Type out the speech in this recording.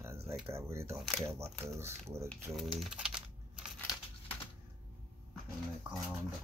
I was like, I really don't care about those little jewelry. And I call them the